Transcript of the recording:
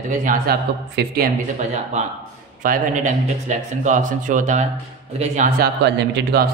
तो गाइस यहाँ से आपको 50 MB से 500 MB तक सिलेक्शन का ऑप्शन शो होता है। और गाइस यहाँ से आपको अनलिमिटेड का ऑप्शन।